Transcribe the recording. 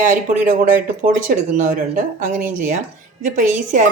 അരിപ്പൊടിയുടെ കൂടെ ഇട്ട് പൊടിച്ചെടുക്കുന്നവരുണ്ട്, അങ്ങനെയും ചെയ്യാം. ഇതിപ്പോൾ ഈസിയായ.